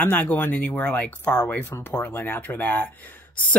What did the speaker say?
I'm not going anywhere like far away from Portland after that. So.